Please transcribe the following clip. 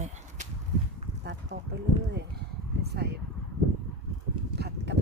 ตัดออกไปเลย ไปใส่ ผัดกะเพ